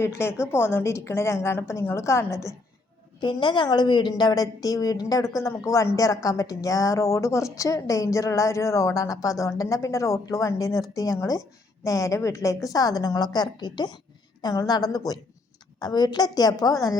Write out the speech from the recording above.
വീട്ടിലേക്ക് പോന്നുകൊണ്ടിരിക്കുന്ന രംഗമാണ് ഇപ്പോൾ നിങ്ങൾ കാണുന്നത്. പിന്നെ ഞങ്ങൾ വീടിന്റെ അവിടെ എത്തി. വീടിന്റെ അവിടേക്ക് നമുക്ക് വണ്ടി ഇറക്കാൻ പറ്റില്ല, റോഡ് കുറച്ച് ഡേഞ്ചറുള്ള ഒരു റോഡാണ്. അപ്പോൾ അതുകൊണ്ട് തന്നെ പിന്നെ റോട്ടിൽ വണ്ടി നിർത്തി ഞങ്ങൾ നേരെ വീട്ടിലേക്ക് സാധനങ്ങളൊക്കെ ഇറക്കിയിട്ട് ഞങ്ങൾ നടന്നു പോയി. വീട്ടിലെത്തിയപ്പോൾ നല്ല.